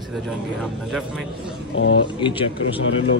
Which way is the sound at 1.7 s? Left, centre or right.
Left.